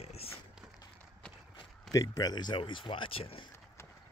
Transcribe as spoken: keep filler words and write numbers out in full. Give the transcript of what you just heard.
Big Brother's always watching.